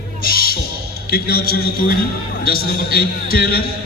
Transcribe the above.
Shot, kick নেওয়ার জন্য তৈরি জার্সি নাম্বার 8 টেলার।